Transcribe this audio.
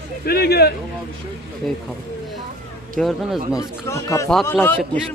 Köy kabak. Gördünüz mü? Kapakla çıkmış.